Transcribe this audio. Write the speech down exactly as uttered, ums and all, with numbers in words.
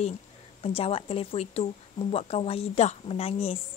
Menjawab telefon itu membuatkan Wahidah menangis.